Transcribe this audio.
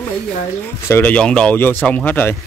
Sự là dọn đồ vô xong hết rồi.